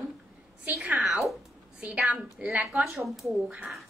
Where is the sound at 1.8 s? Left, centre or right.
Right.